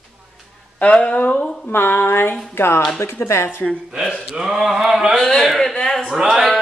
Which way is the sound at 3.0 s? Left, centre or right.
Left.